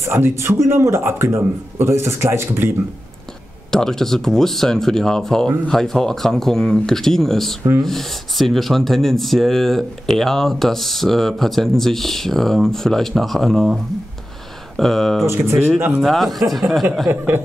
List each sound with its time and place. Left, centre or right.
0.0 s speech: right
3.7 s speech: centre
14.8 s speech: centre
15.2 s speech: right
16.0 s speech: centre
17.1 s speech: right